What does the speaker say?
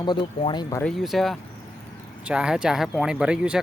બધું પાણી ભરાઈ ગયું છે, ચાહે ચાહે પાણી ભરાઈ ગયું છે.